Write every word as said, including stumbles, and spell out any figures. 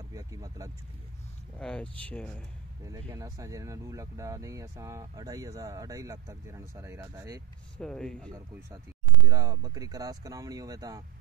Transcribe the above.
रुपया कीमत लग चुकी है। अच्छा। ते लेकिन असां जहिड़ा दो लख दा नहीं, असां अढ़ाई हज़ार अढ़ाई लाख तक जहिड़ा सारा इरादा है। सही। अगर कोई साथी बिरा बकरी क्रॉस करावणी होवे ता।